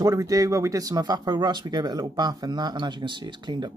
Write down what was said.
What did we do? Well, we did some Evapo-Rust. We gave it a little bath in that, and as you can see, it's cleaned up